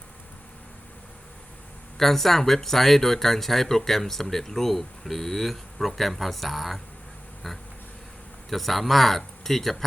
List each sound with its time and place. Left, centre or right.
2.0 s speech: centre